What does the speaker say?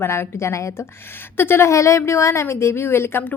বানাও একটু জানাই তো। তো চলো, হ্যালো এভরিওয়ান, আমি দেবী, welcome to.